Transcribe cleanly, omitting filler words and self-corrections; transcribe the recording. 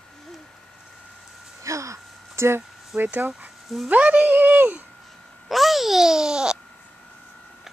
The little buddy.